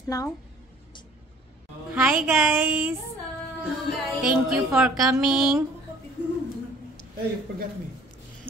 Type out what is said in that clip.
Now. Hi guys. Thank you for coming. Hey, you forgot me.